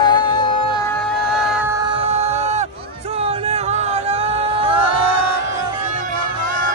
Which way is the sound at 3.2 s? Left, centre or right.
Centre.